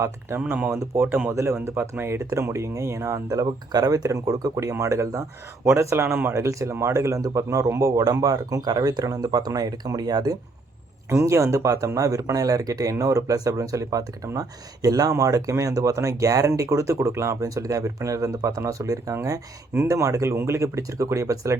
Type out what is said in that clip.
பார்த்துக்கிட்டோம்னா நம்ம வந்து போட்ட முதல்ல வந்து பார்த்தோம்னா எடுத்துட முடியுங்க. ஏன்னா அந்தளவுக்கு கறவைத்திறன் கொடுக்கக்கூடிய மாடுகள் தான். உடசலான மாடுகள். சில மாடுகள் வந்து பார்த்தோம்னா ரொம்ப உடம்பாக இருக்கும், கறவைத்திறன் வந்து பார்த்தோம்னா எடுக்க முடியாது. இங்கே வந்து பார்த்தோம்னா விற்பனையாளர்கிட்ட என்ன ஒரு ப்ளஸ் அப்படின்னு சொல்லி பார்த்துக்கிட்டோம்னா எல்லா மாடுக்குமே வந்து பார்த்தோம்னா கேரண்டி கொடுத்து கொடுக்கலாம் அப்படின்னு சொல்லி தான் விற்பனையாளர் வந்து பார்த்தோம்னா சொல்லியிருக்காங்க. இந்த மாடுகள் உங்களுக்கு பிடிச்சிருக்கக்கூடிய பட்சத்தில்.